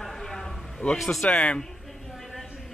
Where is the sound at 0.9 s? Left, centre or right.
Centre.